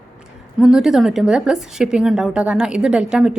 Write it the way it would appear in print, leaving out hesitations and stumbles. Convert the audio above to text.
399 plus shipping ഉണ്ടാവും കേട്ടോ. കാരണം ഇത് ഡെൽറ്റ.